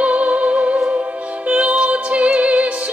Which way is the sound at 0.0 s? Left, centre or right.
Right.